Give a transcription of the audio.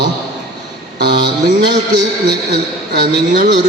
നിങ്ങൾ ഒരു